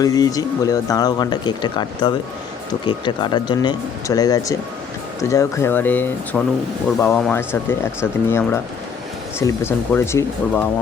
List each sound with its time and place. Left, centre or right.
0.0 s speech: centre